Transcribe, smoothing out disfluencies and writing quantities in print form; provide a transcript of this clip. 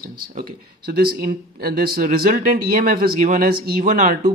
Okay, so this resultant EMF is given as E1R2